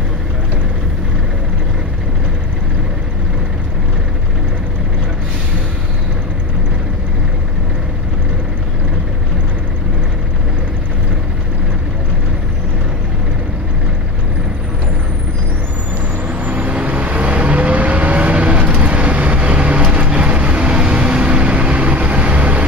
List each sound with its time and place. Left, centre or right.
16.3 s vehicle: right